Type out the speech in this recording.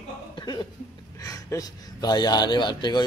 Wis gayane Pak De.